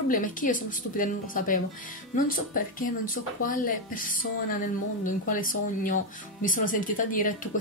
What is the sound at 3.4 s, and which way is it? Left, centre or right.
Speech, left.